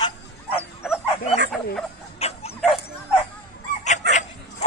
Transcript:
Bene, sale.